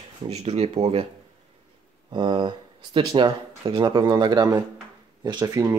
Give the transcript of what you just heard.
gdzieś w drugiej połowie stycznia, także na pewno nagramy jeszcze filmik.